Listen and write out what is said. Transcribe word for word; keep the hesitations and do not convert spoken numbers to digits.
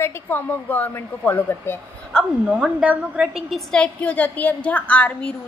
Form of government को follow करते हैं। अब नॉन डेमोक्रेटिक किस टाइप की हो जाती है? जहाँ आर्मी रूल।